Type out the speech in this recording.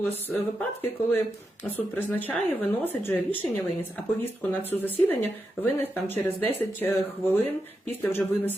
Випадки, коли суд призначає, виносить вже рішення виніс, а повістку на цю засідання винес там через 10 хвилин після вже винесення.